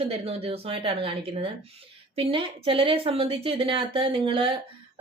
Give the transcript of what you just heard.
തരുന്ന ഒരു ദിവസമായിട്ടാണ് കാണിക്കുന്നത്. പിന്നെ ചിലരെ സംബന്ധിച്ച് ഇതിനകത്ത് നിങ്ങൾ